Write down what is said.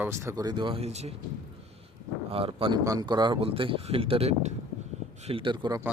ব্যবস্থা করে দেওয়া হয়েছে। আর পানি পান করা বলতে ফিল্টার করা।